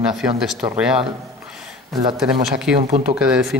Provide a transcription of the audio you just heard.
De esto real. La tenemos aquí un punto que define.